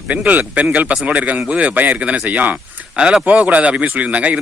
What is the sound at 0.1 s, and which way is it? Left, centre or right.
A man's voice, right.